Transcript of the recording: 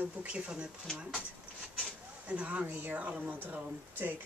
Boekje van heb gemaakt. En er hangen hier allemaal droomtekeningen.